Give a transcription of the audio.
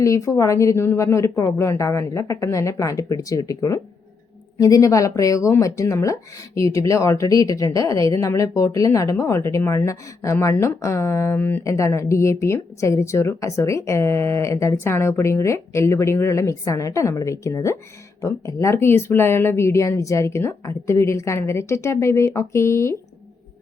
Leaf വളഞ്ഞിരുന്നു എന്ന് പറഞ്ഞ ഒരു പ്രോബ്ലം ഉണ്ടാവാനില്ല. പെട്ടെന്ന് തന്നെ പ്ലാന്റ് പിടിച്ച് കിട്ടിക്കോളും. ഇതിന്റെ വളപ്രയോഗവും മറ്റും നമ്മൾ യൂട്യൂബിൽ ഓൾറെഡി ഇട്ടിട്ടുണ്ട്. അതായത് നമ്മൾ പോട്ടിൽ നടുമ്പോൾ ഓൾറെഡി മണ്ണും എന്താണ് DAPയും ചകിരിച്ചോറും, സോറി, എന്താണ് ചാണകപ്പൊടിയും കൂടി എല്ലുപൊടിയും കൂടെയുള്ള മിക്സാണ് കേട്ടോ നമ്മൾ വെക്കുന്നത്. അപ്പം എല്ലാവർക്കും യൂസ്ഫുൾ ആയുള്ള വീഡിയോ ആണെന്ന് വിചാരിക്കുന്നു. അടുത്ത വീഡിയോയിൽ കാണും വരെ ടാറ്റാ, bye bye, okay.